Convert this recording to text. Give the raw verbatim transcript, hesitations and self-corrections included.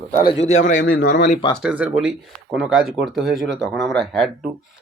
তাহলে যদি আমরা এমনি নর্মালি পাস্ট টেন্সের বলি, কোনো কাজ করতে হয়েছিল, তখন আমরা হ্যাড টু।